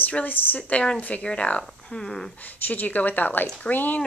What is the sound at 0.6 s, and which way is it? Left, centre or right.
Speech, left.